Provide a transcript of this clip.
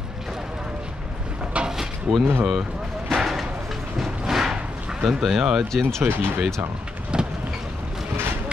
文和等等，要来煎脆皮肥肠。